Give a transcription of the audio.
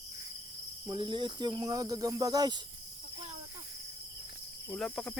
Maliliit yung mga gagamba, guys. Wala pa kami.